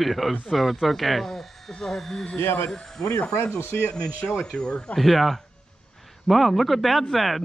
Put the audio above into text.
Videos, so it's okay. Yeah, but one of your friends will see it and then show it to her. Yeah. Mom, look what Dad said.